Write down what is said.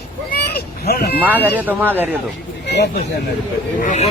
माघार येतो, माघार येतो. वापस येणार.